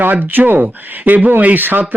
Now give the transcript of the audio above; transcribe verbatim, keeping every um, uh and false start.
রাজ্য এবং এই সাত।